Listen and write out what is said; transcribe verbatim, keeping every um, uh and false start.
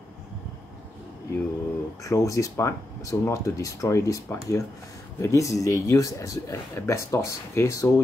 You close this part, so not to destroy this part here. Okay, this is they use as asbestos. Okay, so.